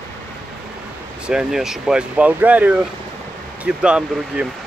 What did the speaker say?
Если я не ошибаюсь, в Болгарию, кидам другим.